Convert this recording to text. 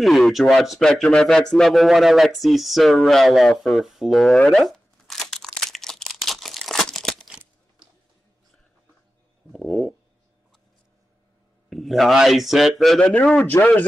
Future Watch Spectrum FX Level 1 Aleksi Saarela for Florida. Oh. Nice hit for the New Jersey.